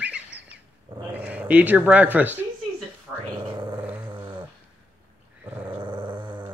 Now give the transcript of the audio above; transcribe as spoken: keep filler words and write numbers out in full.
Eat your breakfast. Cece's a freak.